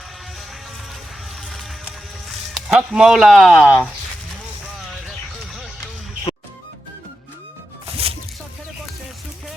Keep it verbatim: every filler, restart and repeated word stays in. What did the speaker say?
হক মাওলা।